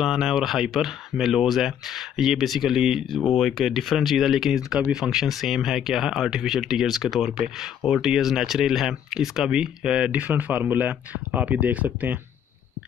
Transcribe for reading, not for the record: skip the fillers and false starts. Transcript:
है और हाइपर मेलोज है। ये बेसिकली वो एक डिफरेंट चीज़ है, लेकिन इसका भी फंक्शन सेम है। क्या है, आर्टिफिशियल टीयर्स के तौर पे, और टीयर्स नेचुरल है, इसका भी डिफरेंट फार्मूला है, आप ये देख सकते हैं।